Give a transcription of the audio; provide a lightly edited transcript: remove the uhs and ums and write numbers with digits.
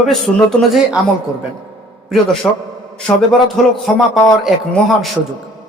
সুন্নত অনুযায়ী আমল করবেন? প্রিয় দর্শক, শবে বরাত হলো ক্ষমা পাওয়ার এক মহান সুযোগ।